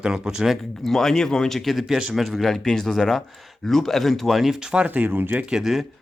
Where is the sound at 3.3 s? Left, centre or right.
Centre.